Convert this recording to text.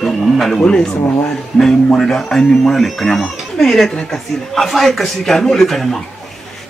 Donc n nalen o le ye sababa de. Ne ye mɔnɛ da, an ni mɔnɛ le kaɲama. Mɛ yɛrɛ tɛrɛ kasi la. A fa ye kasi kɛ, a n'o le kaɲama.